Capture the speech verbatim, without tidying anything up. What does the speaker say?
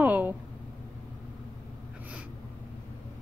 No.